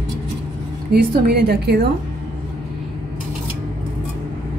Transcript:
Listo, miren, ya quedó.